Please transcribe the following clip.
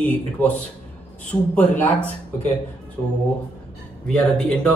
It was super relaxed. Okay, so we are at the end of.